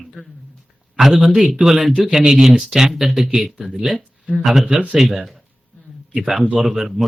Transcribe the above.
அது வந்து equivalent to Canadian ஸ்டாண்டர்டுக்கு ஏற்றதுல அவர்கள் செய்வார்கள். இப்ப அங்க ஒருவர்.